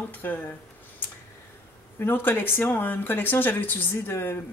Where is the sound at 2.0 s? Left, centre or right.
Left.